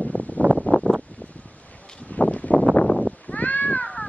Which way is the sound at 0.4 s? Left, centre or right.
Right.